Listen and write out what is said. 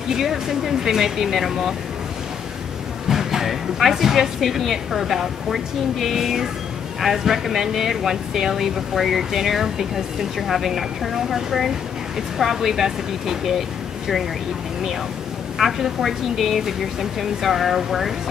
If you do have symptoms, they might be minimal. Okay. I suggest taking it for about 14 days as recommended, once daily before your dinner, because since you're having nocturnal heartburn, it's probably best if you take it during your evening meal. After the 14 days, if your symptoms are worse